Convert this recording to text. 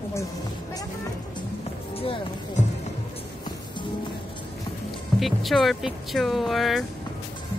Picture, picture.